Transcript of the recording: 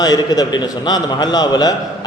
இருக்குது அப்படின்னு சொன்னால் அந்த மஹல்லாவில்.